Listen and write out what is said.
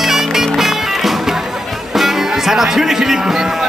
Das sind natürliche Lippen.